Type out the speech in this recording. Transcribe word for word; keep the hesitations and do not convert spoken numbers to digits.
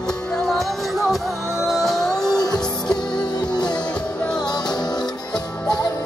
Yalan dolan püsküllü belamı.